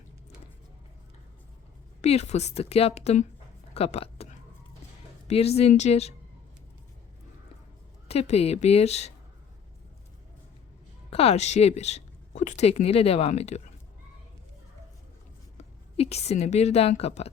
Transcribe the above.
Bir fıstık yaptım, kapattım. Bir zincir, tepeye bir, karşıya bir. Kutu tekniğiyle devam ediyorum. İkisini birden kapattım.